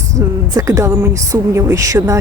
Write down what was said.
Закидали мені сумніви, що